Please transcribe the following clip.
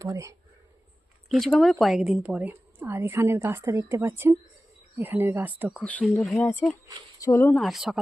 পরে, কিছুক্ষণ পরে, কয়েকদিন পরে। আর এখানের গাছটা দেখতে পাচ্ছেন, এখানের গাছ তো খুব সুন্দর হয়ে আছে। চলুন আর সকাল।